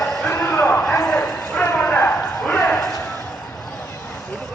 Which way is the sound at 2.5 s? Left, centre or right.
Centre.